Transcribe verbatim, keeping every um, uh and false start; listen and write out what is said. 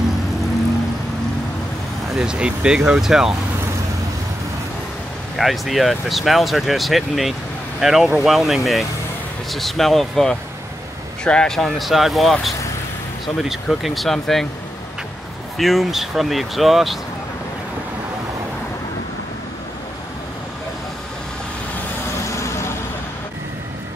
That is a big hotel. Guys, the, uh, the smells are just hitting me and overwhelming me. It's the smell of uh, trash on the sidewalks. Somebody's cooking something. Fumes from the exhaust.